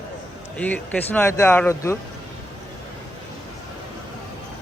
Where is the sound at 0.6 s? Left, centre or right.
Centre.